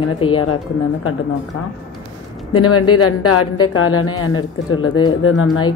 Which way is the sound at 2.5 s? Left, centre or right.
Left.